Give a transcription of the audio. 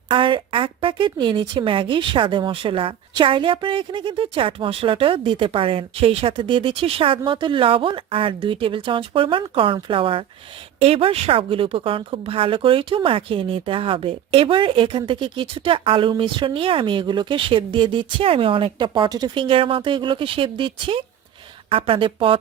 আর এক প্যাকেট নিয়ে নিচ্ছি ম্যাগির স্বাদে মশলা। চাইলে আপনারা এখানে কিন্তু চাট মশলাটাও দিতে পারেন। সেই সাথে দিয়ে দিচ্ছি স্বাদ মতো লবণ আর 2 টেবিল চামচ পরিমাণ কর্নফ্লাওয়ার। এবার সবগুলো উপকরণ খুব ভালো করে একটু মাখিয়ে নিতে হবে। এবার এখান থেকে কিছুটা আলুর মিশ্রণ নিয়ে আমি এগুলোকে শেপ দিয়ে দিচ্ছি। আমি অনেকটা পটেটো ফিঙ্গারের মতো এগুলোকে শেপ দিচ্ছি। আপনাদের